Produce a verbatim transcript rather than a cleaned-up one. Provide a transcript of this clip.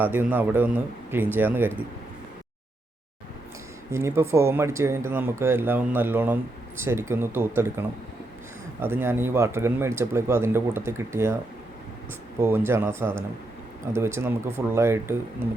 ആദ്യം ഒന്ന് അവിടെ ഒന്ന് ക്ലീൻ ചെയ്യാമെന്ന് കരുതി. ഇനിയിപ്പോൾ ഫോം അടിച്ച് കഴിഞ്ഞിട്ട് നമുക്ക് എല്ലാം ഒന്ന് നല്ലോണം ശരിക്കൊന്ന് തൂത്തെടുക്കണം. അത് ഞാൻ ഈ വാട്ടർ ഗൺ മേടിച്ചപ്പോഴേക്കും അതിന്റെ കൂട്ടത്തിൽ കിട്ടിയ സ്പോഞ്ചാണ് ആ സാധനം. അത് വെച്ച് നമുക്ക് ഫുള്ളായിട്ട് നമുക്ക്.